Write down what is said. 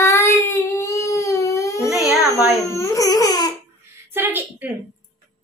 என்ன ஏன் வாய்? சரி, ஓகே.